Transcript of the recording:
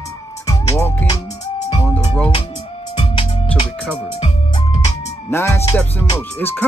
Walking on the road to recovery. 9 steps in motion. It's